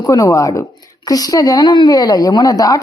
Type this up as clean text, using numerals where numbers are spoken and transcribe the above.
కొనువాడు. కృష్ణ జననం వేళ యమున దాటు.